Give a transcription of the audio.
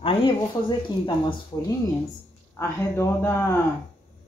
Aí eu vou fazer aqui então as folhinhas ao redor da.